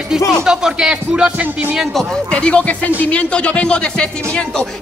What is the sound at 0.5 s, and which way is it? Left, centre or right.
Speech, centre.